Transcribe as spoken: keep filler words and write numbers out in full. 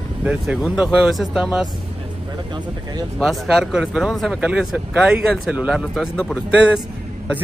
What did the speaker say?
Del segundo juego. Ese está más... Espero que no se te caiga el celular. Más hardcore. Esperemos no se me caiga el, caiga el celular. Lo estoy haciendo por ustedes. Así.